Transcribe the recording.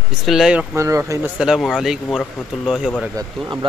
বিসমিল্লাহির রহমানির রহিম। আসসালামু আলাইকুম রহমতুল্লাহি বারাকাতু। আমরা